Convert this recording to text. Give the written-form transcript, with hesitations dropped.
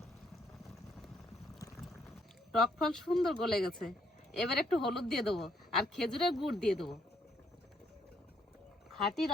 টক ফল সুন্দর গলে গেছে। এবার একটু হলুদ দিয়ে দেবো আর খেজুরের গুড় দিয়ে দেবো। খাঁটি।